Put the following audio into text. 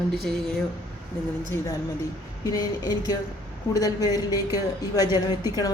ചെയ്യുകയോ എന്തെങ്കിലും ചെയ്താൽ മതി. പിന്നെ എനിക്ക് കൂടുതൽ പേരിലേക്ക് ഈ വചനം എത്തിക്കണം.